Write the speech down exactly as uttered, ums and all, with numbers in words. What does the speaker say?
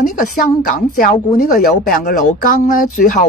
呢個香港照顧呢個有病嘅老公咧，最後。